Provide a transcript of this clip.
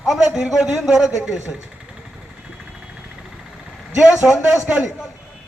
আমরা দীর্ঘদিন ধরে দেখে এসেছি যে সন্দেশখালী।